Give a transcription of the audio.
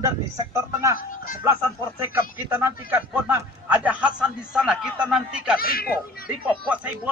Di sektor tengah kesebelasan Porsekam kita nantikan Bonang, ada Hasan di sana, kita nantikan Ripo kuasai bola.